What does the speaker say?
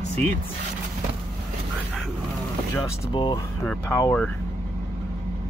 Seats, adjustable or power.